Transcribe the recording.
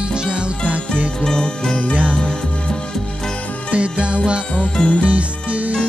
Widział takiego geja, pedała okulisty.